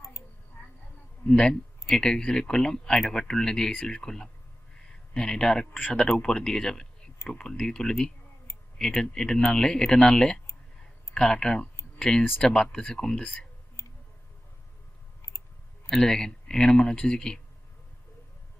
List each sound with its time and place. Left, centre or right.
1.3 s speech: centre
13.0 s speech: centre
13.2 s speech: centre
13.8 s a sound: left
15.2 s clicking: left
15.9 s speech: centre